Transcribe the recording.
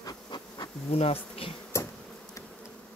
Dwunastki.